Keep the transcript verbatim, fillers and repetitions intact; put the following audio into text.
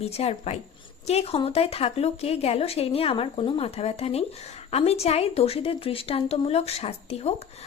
বিচার পাই। কে ক্ষমতায় থাকলো, কে গেল, সেই নিয়ে আমার কোনো মাথা ব্যথা নেই। আমি চাই দোষীদের দৃষ্টান্তমূলক শাস্তি হোক।